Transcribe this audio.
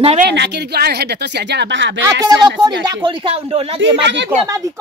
Na we nake ahe ndeto cia njaramba haha mbere ya Akĩrĩ gũkũrinda ciana ciake. kũrika ndũnathiĩ mathiko. Ndinagĩthiĩ mathiko.